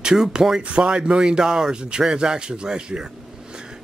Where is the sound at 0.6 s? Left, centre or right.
Right.